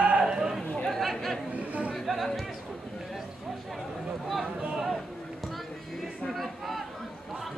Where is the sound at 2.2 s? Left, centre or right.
Centre.